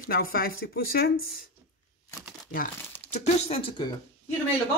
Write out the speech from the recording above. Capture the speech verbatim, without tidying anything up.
Nou vijftig procent. Ja, te kust en te keur. Hier een hele